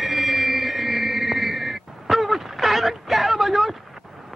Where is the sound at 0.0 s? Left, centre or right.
Centre.